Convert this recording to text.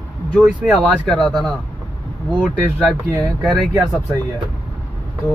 जो इसमें आवाज़ कर रहा था ना, वो टेस्ट ड्राइव किए हैं, कह रहे हैं कि यार सब सही है। तो।